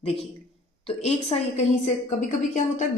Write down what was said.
देखिए तो एक सा ये कहीं से कभी कभी क्या होता है।